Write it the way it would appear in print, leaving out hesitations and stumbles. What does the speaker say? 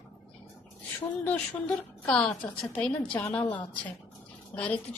সুন্দর সুন্দর কাচ আছে, তাই না? জানালা আছে। গাড়িতে।